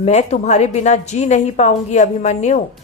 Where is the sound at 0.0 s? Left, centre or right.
Left.